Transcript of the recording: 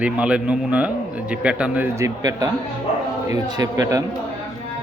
এই মালের নমুনা, যে প্যাটার্নের যে প্যাটার্ন, এই হচ্ছে প্যাটার্ন।